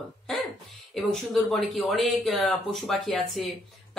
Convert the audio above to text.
হ্যাঁ, এবং সুন্দরবনে কি অনেক পশু পাখি আছে।